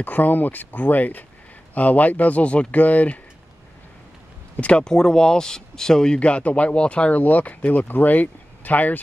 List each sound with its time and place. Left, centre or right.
0.0 s speech: left
4.6 s speech: centre